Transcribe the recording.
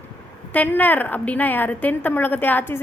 தென்னர் அப்படின்னா யார்? தென் தமிழகத்தை ஆட்சி